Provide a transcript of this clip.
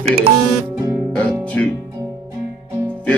Finish. 2.